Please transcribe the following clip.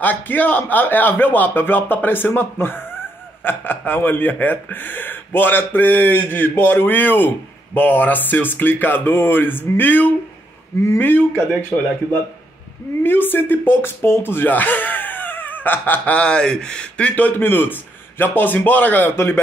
Aqui é a VWAP. A VWAP tá parecendo uma linha reta. Bora, trade! Bora, Will! Bora, seus clicadores! Mil, cadê? Deixa eu olhar aqui do lado. 1.100 e poucos pontos já. 38 minutos. Já posso ir embora, galera? Tô liberado.